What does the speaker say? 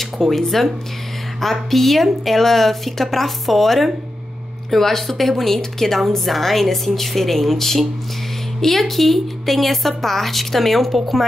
Coisa. A pia, ela fica pra fora. Eu acho super bonito, porque dá um design, assim, diferente. E aqui tem essa parte que também é um pouco mais